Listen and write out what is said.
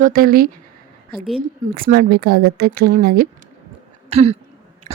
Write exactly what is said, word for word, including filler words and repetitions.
ಜೊತೆಯಲ್ಲಿ again mix ಮಾಡಬೇಕಾಗತ್ತೆ ಕ್ಲೀನಾಗಿ.